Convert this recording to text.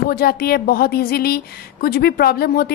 हो जाती है बहुत इजीली। कुछ भी प्रॉब्लम होती।